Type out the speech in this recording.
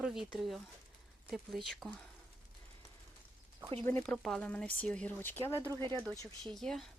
Провітрюю тепличку. Хоч би не пропали в мене всі огірочки, але другий рядочок ще є.